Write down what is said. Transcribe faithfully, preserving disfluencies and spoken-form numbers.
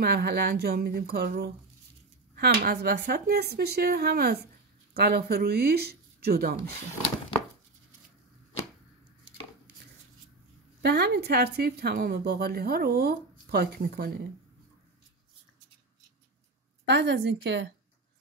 مرحله انجام می‌دیم کار رو، هم از وسط نصف می‌شه هم از غلاف رویش جدا می‌شه. به همین ترتیب تمام باقالی ها رو پاک می‌کنیم. بعد از اینکه.